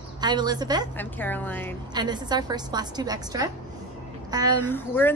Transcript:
I'm Elizabeth. I'm Caroline. And this is our first Flosstube Extra. We're in